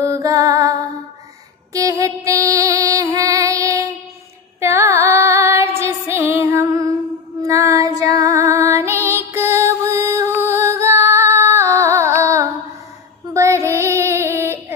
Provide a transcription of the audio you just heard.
होगा। कहते हैं ये प्यार जिसे हम ना जाने कब होगा। बड़े।